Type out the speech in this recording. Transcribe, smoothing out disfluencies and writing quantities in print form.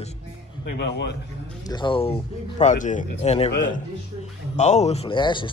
Think about what? This whole project and everything. Oh, it's actually.